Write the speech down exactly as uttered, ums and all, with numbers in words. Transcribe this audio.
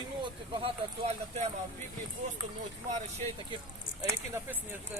Війну от багато актуальна тема. В Біблії просто, ну, тьма речей таких, е, які написані.